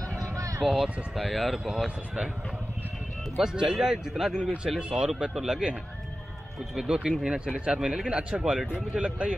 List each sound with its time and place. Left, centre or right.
0.3 s a sound: right
0.6 s speech: centre
1.1 s speech: centre
3.3 s speech: centre
6.9 s speech: centre